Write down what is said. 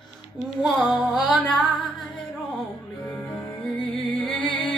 One night only.